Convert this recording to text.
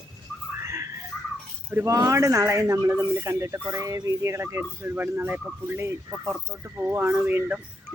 ഒരുപാട് നാളായി നമ്മൾ തമ്മിൽ കണ്ടിട്ട്, കുറേ വീഡിയോകളൊക്കെ എടുത്തിട്ട് ഒരുപാട് നാളായി. ഇപ്പോൾ പുള്ളി ഇപ്പോൾ പുറത്തോട്ട് പോവുകയാണ് വീണ്ടും.